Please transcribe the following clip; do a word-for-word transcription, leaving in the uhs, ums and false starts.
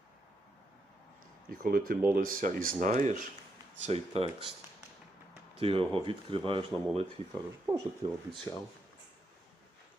І коли ти молишся і знаєш цей текст, ти його відкриваєш на молитві і кажеш: "Боже, ти обіцяв".